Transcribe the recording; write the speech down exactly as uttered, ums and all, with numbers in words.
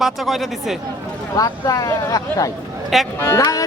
বাচ্চা কয়টা দিছে? বাচ্চা একটাই। এক না।